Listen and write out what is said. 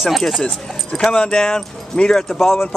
Some kisses. So come on down, meet her at the Baldwin Park.